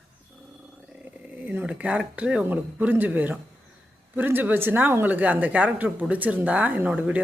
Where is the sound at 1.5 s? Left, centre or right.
Right.